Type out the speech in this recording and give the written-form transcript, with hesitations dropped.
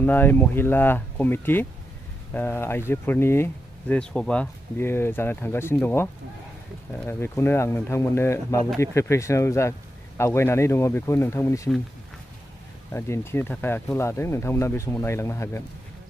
महिला कमिटि आइजोफोरनि जे सभा बियो जानो थांगासिनो दङ। बेखौनो आं नोंथांमोननो माबायदि प्रिपेरेसनाव जा आवगायनानै दङ बेखौ नोंथांमोननिसिम दिन्थिनो थाखाय आखायाव लादों। नोंथांमोना बे समाव नायलांनो हागोन।